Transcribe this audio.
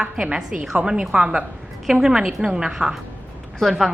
เห็นไหมสีเขามันมีความแบบเข้มขึ้นมานิดนึงนะคะ ส่วนฝั่ง